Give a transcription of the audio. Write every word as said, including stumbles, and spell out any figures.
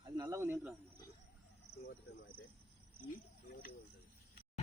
అది నల్లగా ఉంది ఏంట్రా? ఇంకోటి అయితే ఇంకోటి ఉంటుంది.